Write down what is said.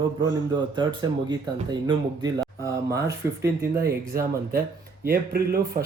Bro, ನಿಮ್ಮದು third sem ಮುಗೀತಾ ಅಂತ. ಇನ್ನೂ ಮುಗ್ದಿಲ್ಲ. ಮಾರ್ಚ್ 15ರಿಂದ ಎಕ್ಸಾಮ್ ಅಂತೆ. ಏಪ್ರಿಲು.